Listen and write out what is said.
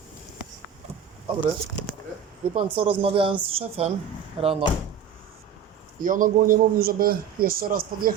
Dobry. Wie pan co, rozmawiałem z szefem rano i on ogólnie mówił, żeby jeszcze raz podjechać.